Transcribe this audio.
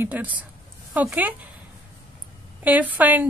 Okay, F and